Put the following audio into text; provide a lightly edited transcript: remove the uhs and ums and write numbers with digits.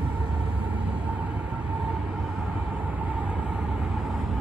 (no speech)